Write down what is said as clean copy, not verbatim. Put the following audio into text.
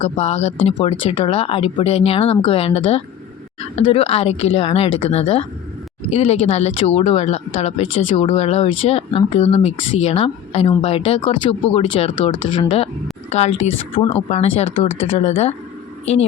പാകത്തിന് പൊടിച്ചിട്ടുള്ള അരിപ്പൊടി തന്നെയാണ് നമുക്ക് വേണ്ടത്. അതൊരു 1/2 കിലോ ആണ് എടുക്കുന്നത്. ഇതിലേക്ക് നല്ല ചൂടുവെള്ളം, തിളപ്പിച്ച ചൂടുവെള്ളം ഒഴിച്ച് നമുക്കിതൊന്ന് മിക്സ് ചെയ്യണം. അതിന് മുമ്പായിട്ട് കുറച്ച് ഉപ്പ് കൂടി ചേർത്ത് കൊടുത്തിട്ടുണ്ട്. 1/4 ടീസ്പൂൺ ഉപ്പാണ് ചേർത്ത് കൊടുത്തിട്ടുള്ളത്. ഇനി